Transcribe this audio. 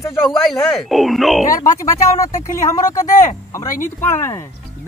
से जहुआइल है। Oh no! यार बचाओ ना तक हमरो के दे, हमरा नीत पढ़ रहे हैं।